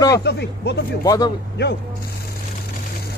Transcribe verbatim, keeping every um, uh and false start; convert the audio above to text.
Sophie, both of you. Both of Yo.